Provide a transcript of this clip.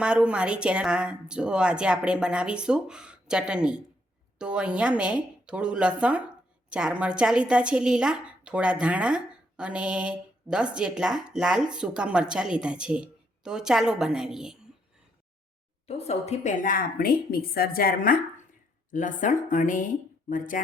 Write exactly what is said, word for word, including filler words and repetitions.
તમારું મારી ચેનલમાં જો આજે આપણે બનાવીશું ચટણી. તો અહીંયા મેં થોડું લસણ, ચાર મરચાં લીધા છે લીલા, થોડા ધાણા અને દસ જેટલા લાલ સૂકા મરચાં લીધા છે. તો ચાલો બનાવીએ. તો સૌથી પહેલાં આપણે મિક્સર જારમાં લસણ અને મરચાં.